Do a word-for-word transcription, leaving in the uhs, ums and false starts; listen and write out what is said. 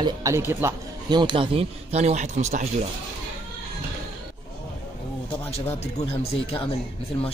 عليك يطلع اثنين وثلاثين، ثاني واحد خمسة عشر دولار. وطبعا شباب تلقونها زي كامل مثل ما.